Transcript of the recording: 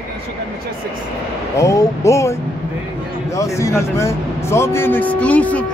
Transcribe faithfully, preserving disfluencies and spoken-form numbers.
Oh boy. Y'all see this, man? So I'm getting exclusive.